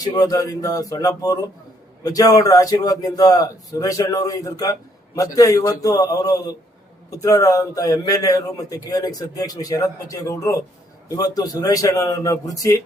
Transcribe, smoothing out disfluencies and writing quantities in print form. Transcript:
ಆಶೀರ್ವಾದದಿಂದ ಸಣ್ಣಪ್ಪ ಅವರು, ಬಚ್ಚೇಗೌಡರ ಆಶೀರ್ವಾದದಿಂದ ಸುರೇಶ್ ಅಣ್ಣವರು ಇದಕ್ಕ ಮತ್ತೆ ಇವತ್ತು ಅವರು ಪುತ್ರರಾದಂತ MLA ಮತ್ತೆ KNX ಅಧ್ಯಕ್ಷರು ಶರತ್ ಬಚ್ಚೇಗೌಡರು ಇವತ್ತು ಸುರೇಶ್ ಅಣ್ಣನನ್ನ ಗುರುತಿಸಿ.